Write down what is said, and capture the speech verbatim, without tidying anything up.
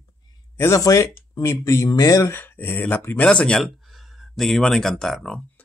Esa fue mi primer, eh, la primera señal de que me iban a encantar, ¿no?